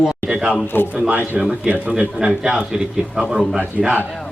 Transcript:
กิจกรรมปลูกต้นไม้เฉลิมพระเกียรติสมเด็จพระนางเจ้าสิริกิติ์พระบรมราชินีนาถ